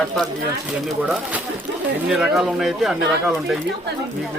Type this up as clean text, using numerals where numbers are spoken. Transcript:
Catalogue designs ఇవన్నీ కూడా ఎన్ని రకాలు ఉన్నాయితే అన్ని రకాలు ఉంటాయి మీకు.